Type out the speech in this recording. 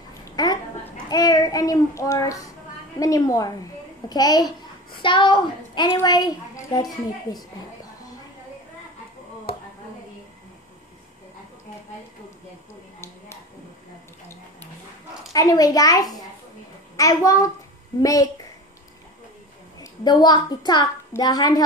I don't air anymore, many more. Okay? So anyway, let's make this bento. Anyway, guys, I won't make the walkie-talkie, the handheld.